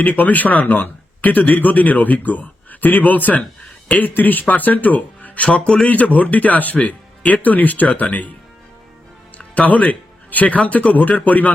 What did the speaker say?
তিনি কমিশনার নন, কিন্তু দীর্ঘদিনের অভিজ্ঞ। তিনি বলছেন এই 30%ও সকলেই যে ভোট দিতে আসবে এর তো নিশ্চয়তা নেই। তাহলে সেখান থেকেও ভোটের পরিমাণ।